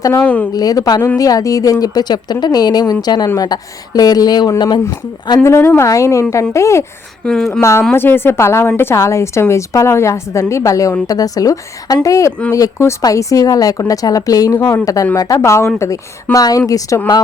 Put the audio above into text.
లేదు పని ఉంది అది ఇది అని చెప్పి చెప్తుంటే నేనే ఉంచానమాట. లేదు లే ఉండమని. అందులోనూ మా ఆయన ఏంటంటే మా అమ్మ చేసే పలావ్ అంటే చాలా ఇష్టం. వెజ్ పలావ్ చేస్తుందండి, భలే ఉంటుంది అసలు. అంటే ఎక్కువ స్పైసీగా లేకుండా చాలా ప్లెయిన్గా ఉంటుంది అనమాట, బాగుంటుంది. మా ఆయనకి ఇష్టం. మా